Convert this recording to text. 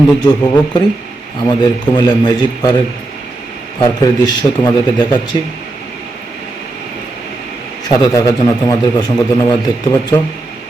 সৌন্দর্য উপভোগ করি। আমাদের কুমিল্লা ম্যাজিক পার্কের দৃশ্য তোমাদেরকে দেখাচ্ছি। সাথে থাকার জন্য তোমাদেরকে অসংখ্য ধন্যবাদ। দেখতে পাচ্ছ।